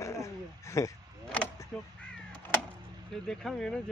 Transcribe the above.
چپ۔ تے دیکھاں گے نا۔